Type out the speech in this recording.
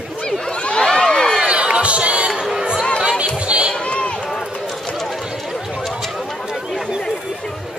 On enchaîne, faut pas méfier.